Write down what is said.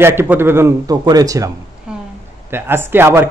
একটি প্রতিবেদন তো করেছিলাম, হ্যাঁ। তা আজকে আবার।